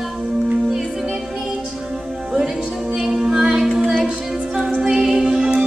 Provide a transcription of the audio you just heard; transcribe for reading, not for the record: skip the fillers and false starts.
Isn't it neat? Wouldn't you think my collection's complete?